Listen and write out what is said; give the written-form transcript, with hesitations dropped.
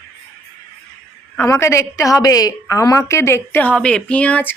আমাকে দেখতে হবে, আমাকে দেখতে হবে। পেঁয়াজ।